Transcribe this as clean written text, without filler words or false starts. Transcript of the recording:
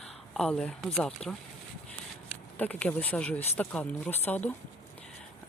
Але завтра, так як я висаджую стаканну розсаду,